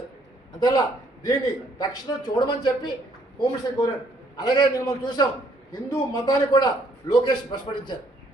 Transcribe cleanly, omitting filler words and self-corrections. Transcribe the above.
అందువల్ల దీన్ని తక్షణం చూడమని చెప్పి హోమ్ మినిస్టర్ కోరారు. అలాగే నేను మనం చూసాం, హిందూ మతాన్ని కూడా లోకేష్ ప్రశ్నించారు.